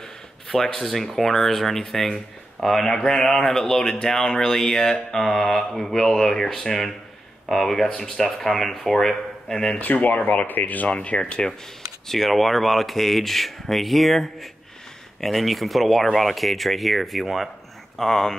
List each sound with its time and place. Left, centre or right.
0.5 s speech: centre
9.8 s speech: left; by 11.5 s centre
12.1 s speech: centre